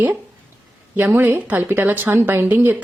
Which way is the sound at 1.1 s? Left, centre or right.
Right.